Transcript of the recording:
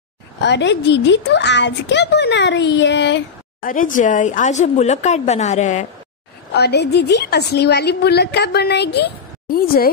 अरे जीजी, तू आज क्या बना रही है? अरे जय, आज हम बुलक कार्ट बना रहे हैं। अरे जीजी, असली वाली बुलक कार्ट बनाएगी? नहीं जय।